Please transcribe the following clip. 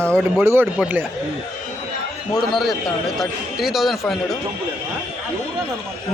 ఒకటి బొడుగు, ఒకటి పొట్లే. 3.5 చెప్తానండి. 3500.